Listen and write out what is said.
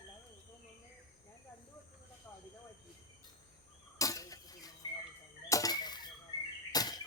ഞാൻ 2 വർഷം കൂടെ കാടിനെ മാറ്റി.